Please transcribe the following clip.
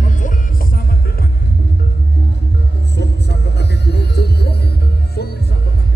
Sun samandiman. Sun sabetake Gunung Jungkruk, sun sabetake.